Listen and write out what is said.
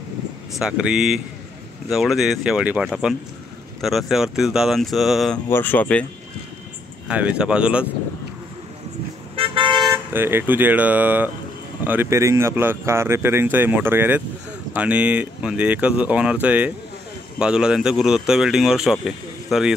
साक्री जवळच आहे शेवाडी फाटा पण. तर रस्त्यावरतीच दादांचं वर्कशॉप आहे, हायवेच्या बाजूलाच. तर A to Z repairing, आपलं कार रिपेअरिंगचं आहे मोटर गॅरेज आणि म्हणजे एकच ऑनरचं आहे. बाजूला त्यांचं गुरुदत्त वेल्डिंग वर्कशॉप आहे. तर.